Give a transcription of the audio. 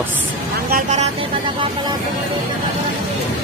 Tanggal barate, padaga, palaso.